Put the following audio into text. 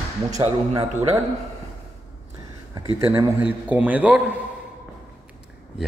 Mucha luz natural. Aquí tenemos el comedor. Y